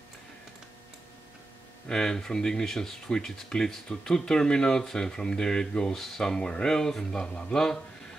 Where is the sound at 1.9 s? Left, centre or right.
Centre.